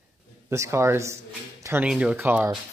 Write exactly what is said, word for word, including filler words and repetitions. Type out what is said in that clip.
This car is turning into a car.